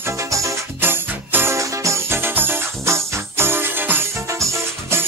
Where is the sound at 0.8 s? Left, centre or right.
Right.